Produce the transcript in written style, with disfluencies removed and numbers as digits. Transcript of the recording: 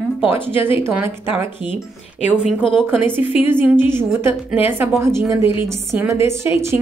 Um pote de azeitona que tava aqui. Eu vim colocando esse fiozinho de juta nessa bordinha dele de cima, desse jeitinho.